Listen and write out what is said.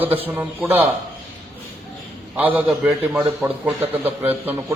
ಮಾರ್ಗದರ್ಶನವನ್ನು ಕೂಡ ಆಗಾಗ ಭೇಟಿ ಮಾಡಿ ಪಡೆದುಕೊಳ್ತಕ್ಕಂಥ ಪ್ರಯತ್ನವನ್ನು ಕೂಡ.